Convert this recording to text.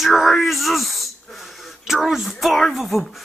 Jesus! There's 5 of them!